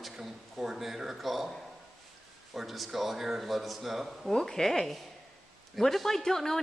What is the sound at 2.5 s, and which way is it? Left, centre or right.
A man's voice, centre.